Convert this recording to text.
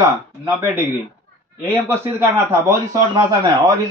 90 degree. यही हमको सिद्ध करना था, बहुत ही शॉर्ट भाषा में। और भी।